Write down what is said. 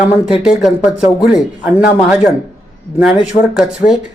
Raman Thete, Ganpat Chougule, Anna Mahajan, Dnyaneshwar Kachwe,